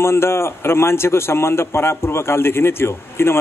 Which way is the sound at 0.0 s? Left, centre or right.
Left.